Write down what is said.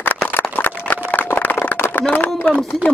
Naomba msije.